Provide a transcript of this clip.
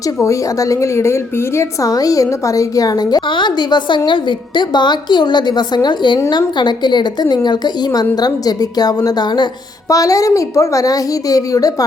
പോയി, അതല്ലെങ്കിൽ ഇടയിൽ പീരിയഡ്സ് ആയി എന്ന് പറയുകയാണെങ്കിൽ ആ ദിവസങ്ങൾ വിട്ട് ബാക്കിയുള്ള ദിവസങ്ങൾ എണ്ണം കണക്കിലെടുത്ത് നിങ്ങൾക്ക് ഈ മന്ത്രം ജപിക്കാവുന്നതാണ്. പലരും ഇപ്പോൾ വരാഹി ദേവിയുടെ